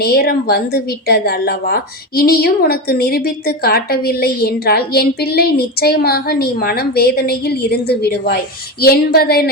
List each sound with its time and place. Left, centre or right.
0.0 s a woman's voice: left